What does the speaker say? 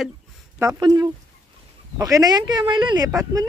Tapon mo. Okay na yan, Kuya Marlon. Lipat mo na.